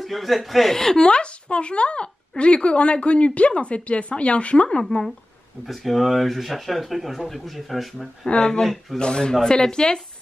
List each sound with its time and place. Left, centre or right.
0.0 s speech: centre
0.9 s speech: left
5.9 s speech: centre
8.3 s speech: left